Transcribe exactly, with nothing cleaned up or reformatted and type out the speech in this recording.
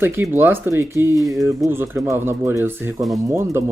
Такий бластер, який був, зокрема, в наборі з Геконом Мондо.